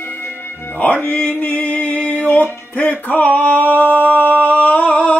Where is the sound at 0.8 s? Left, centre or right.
Left.